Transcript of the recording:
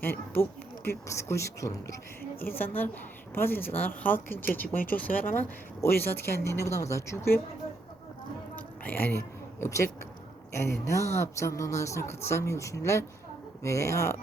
Yani bu bir psikolojik sorundur. Bazı insanlar halkın içine çıkmayı çok sever ama o cesareti kendilerine bulamazlar. Çünkü yani yapacak, yani ne yapsam da onun arasına katılsam diye düşünürler veya.